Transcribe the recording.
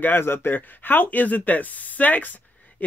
Guys out there, how is it that sex